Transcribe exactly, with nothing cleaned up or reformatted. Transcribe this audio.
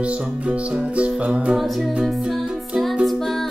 Sunsets fine. Waterloo sunsets fine.